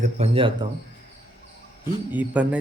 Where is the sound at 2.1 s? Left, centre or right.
Centre.